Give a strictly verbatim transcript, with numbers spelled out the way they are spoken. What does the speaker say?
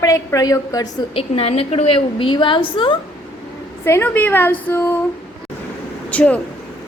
આપણે એક પ્રયોગ કરશું. એક નાનકડું એવું બી વાવશું. શેનું બી વાવશું? જો.